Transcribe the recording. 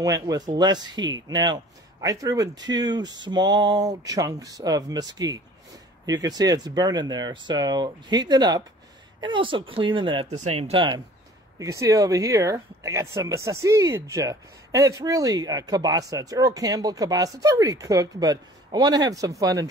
Went with less heat. Now, I threw in two small chunks of mesquite. You can see it's burning there. So heating it up and also cleaning it at the same time. You can see over here, I got some sausage. And it's really kielbasa. It's Earl Campbell kielbasa. It's already cooked, but I want to have some fun and